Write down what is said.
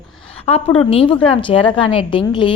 అప్పుడు నీవుగ్రామ్ చేరగానే డింగ్లీ.